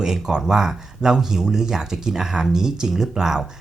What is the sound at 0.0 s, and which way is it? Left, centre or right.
Speech, centre.